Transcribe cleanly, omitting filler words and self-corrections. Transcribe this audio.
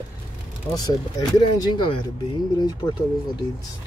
Nossa, é grande, hein, galera? Bem grande o porta-luva deles.